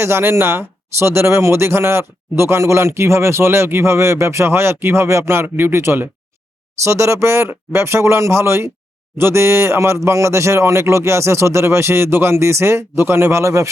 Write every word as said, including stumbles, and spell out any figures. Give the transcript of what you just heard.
জানেন না সৌদি আরবে মুদিখানার দোকানগুলান কিভাবে চলে, কিভাবে ব্যবসা হয় আর কিভাবে আপনার ডিউটি চলে। সৌদি আরবের ব্যবসাগুলান ভালোই। যদি আমার বাংলাদেশের অনেক লোকই আছে সৌদি আরবে এসে দোকান দিয়েছে, দোকানে ভালো ব্যবসা।